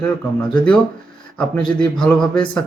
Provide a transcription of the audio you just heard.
কম না। যদিও আপনি যদি ভালোভাবে।